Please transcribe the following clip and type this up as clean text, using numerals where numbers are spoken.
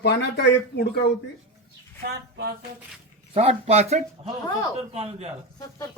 पानाचा एक पुडका होते. 60-65. 60-65. हो, 70 पानं द्यायला. 70.